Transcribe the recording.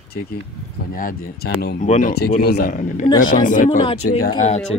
Cheki, fanyaje? Chano mbuda, cheki oza. Mbona nini? Unashare Wewe kwanza simu na watu cheki, wengine. cheki.